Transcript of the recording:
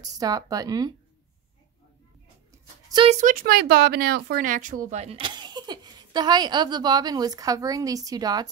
Stop button. So I switched my bobbin out for an actual button. The height of the bobbin was covering these two dots.